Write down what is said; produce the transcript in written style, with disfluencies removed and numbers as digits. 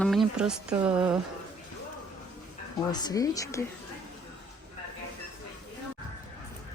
Мені просто ось свічки.